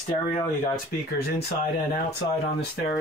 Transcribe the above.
Stereo, you got speakers inside and outside on the stereo.